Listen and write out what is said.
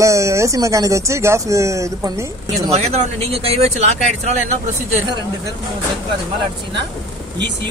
AC mechanic வச்சு case இது பண்ணி. இந்த மகேந்திரா வண்டி நீங்க கை வச்சு லாக் ஆயிடுச்சுனால என்ன ப்ரொசீஜர்? ரெண்டு பேரும் மூணு செல்ஃப் அதுக்கு மேல அடிச்சீங்கன்னா ஈஸி.